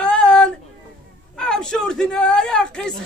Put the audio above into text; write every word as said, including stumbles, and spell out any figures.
أمشورتنا يا قيس.